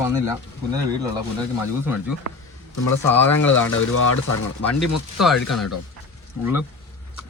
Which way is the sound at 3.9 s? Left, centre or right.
Left.